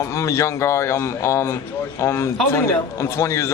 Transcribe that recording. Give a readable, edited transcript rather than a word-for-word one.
I'm a young guy. I'm 20 years.